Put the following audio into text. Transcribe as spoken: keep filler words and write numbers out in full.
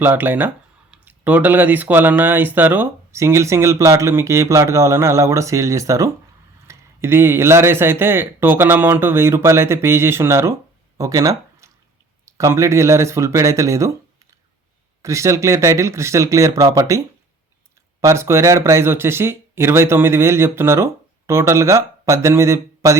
ప్లాట్లైనా టోటల్గా తీసుకోవాలన్నా ఇస్తారు. సింగిల్ సింగిల్ ప్లాట్లు మీకు ఏ ప్లాట్ కావాలన్నా అలా కూడా సేల్ చేస్తారు. ఇది ఎల్ఆర్ఎస్ అయితే టోకన్ అమౌంట్ వెయ్యి రూపాయలు అయితే పే చేసి ఉన్నారు, ఓకేనా? కంప్లీట్గా LRS full paid అయితే లేదు. Crystal clear title, crystal clear property. Per square yard price వచ్చేసి ఇరవై తొమ్మిది వేలు చెప్తున్నారు. టోటల్గా పద్దెనిమిది పది.